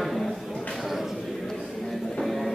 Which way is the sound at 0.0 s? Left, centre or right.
Centre.